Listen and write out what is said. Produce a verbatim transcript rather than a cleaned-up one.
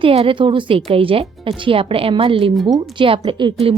ત્યારે થોડું શેકાઈ જાય પછી આપણે એમાં લીંબુ, જે આપણે એક લીંબુ.